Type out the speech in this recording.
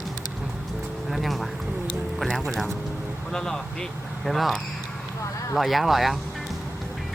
เริ่มยังวะ กดแล้วกดแล้ว คนหล่อๆนี่ เริ่มแล้วเหรอหล่อยังหล่อยัง